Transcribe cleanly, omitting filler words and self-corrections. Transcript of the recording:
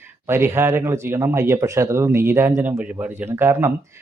പരിഹാരങ്ങൾ ചെയ്യണം. അയ്യപ്പ ക്ഷേത്രത്തിൽ നീരാഞ്ജനം വഴിപാട് ചെയ്യണം. കാരണം